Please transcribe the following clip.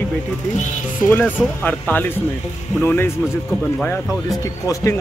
बेटी थी। 1648 में उन्होंने इस मस्जिद को बनवाया था और इसकी कॉस्टिंग।